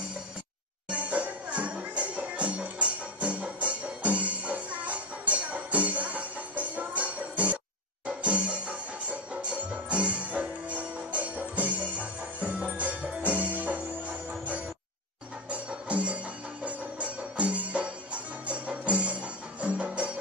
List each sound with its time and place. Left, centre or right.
0.8 s music: right
16.6 s music: right